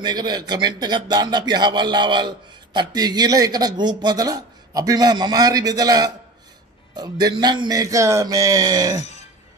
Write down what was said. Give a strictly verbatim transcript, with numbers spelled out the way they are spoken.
මේකට කමෙන්ට් එකක් දාන්න අපි අහවල් අහවල් කට්ටිය කියලා ඒකට ගෲප් හදලා අපිම මම හරි බෙදලා දෙන්නම් මේක මේ.